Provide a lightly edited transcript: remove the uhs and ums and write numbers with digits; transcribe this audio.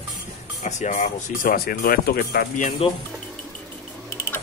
Hacia abajo, sí, se va haciendo esto que estás viendo.